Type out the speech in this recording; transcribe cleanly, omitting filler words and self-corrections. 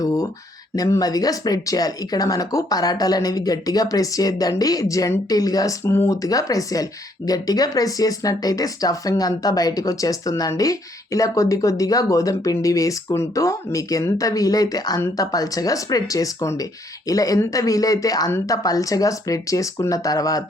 నెమ్మదిగా స్ప్రెడ్ చేయాలి. ఇక్కడ మనకు పరాటాలు అనేవి గట్టిగా ప్రెస్ చేయొద్దండి, జెంటిల్గా స్మూత్గా ప్రెస్ చేయాలి. గట్టిగా ప్రెస్ చేసినట్టయితే స్టఫింగ్ అంతా బయటకు వచ్చేస్తుందండి. ఇలా కొద్ది కొద్దిగా గోధుమ పిండి వేసుకుంటూ మీకు ఎంత వీలైతే అంత పల్చగా స్ప్రెడ్ చేసుకోండి. ఇలా ఎంత వీలైతే అంత పల్చగా స్ప్రెడ్ చేసుకున్న తర్వాత.